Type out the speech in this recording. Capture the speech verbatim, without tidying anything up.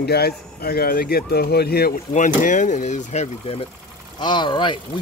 Guys, I gotta get the hood here with one hand, and it is heavy, damn it. All right, we